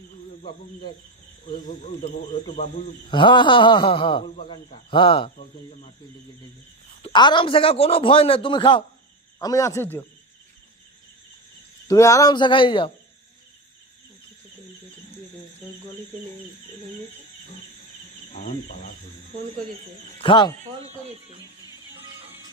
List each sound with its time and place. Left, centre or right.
0.4 s speech: centre
7.0 s speech: centre
11.9 s speech: centre
20.1 s speech: centre
20.8 s speech: right